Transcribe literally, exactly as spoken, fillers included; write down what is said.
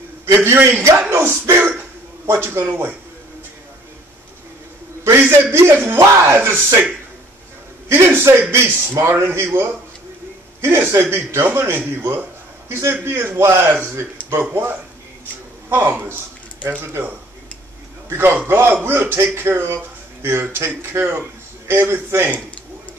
If you ain't got no spirit, what you gonna weigh? But he said, be as wise as Satan. He didn't say be smarter than he was. He didn't say be dumber than he was. He said be as wise as Satan. But what? Harmless as a dove. Because God will take care of, he'll take care of everything.